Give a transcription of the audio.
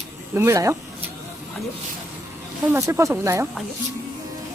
눈물 나요? 아니요. 설마 슬퍼서 우나요? 아니요.